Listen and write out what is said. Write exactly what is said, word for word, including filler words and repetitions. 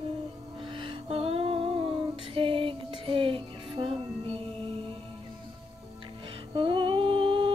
Oh, take it, take it from me. Oh.